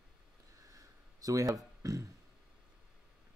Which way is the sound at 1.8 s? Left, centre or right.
Right.